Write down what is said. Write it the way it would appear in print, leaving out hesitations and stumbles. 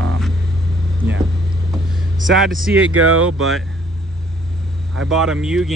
Yeah, sad to see it go, but I bought a Mugen.